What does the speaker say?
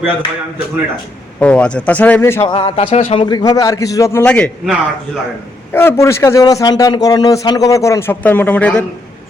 হয় আমি তখনই ডাকি। ও আচ্ছা, তাছাড়া এমনি তাছাড়া সামগ্রিকভাবে আর কিছু যত্ন লাগে? না, আর কিছু লাগে না। এবার পরিষ্কার যেগুলো স্নান টান করানো, স্নান কভার করান সপ্তাহে মোটামুটি এদের?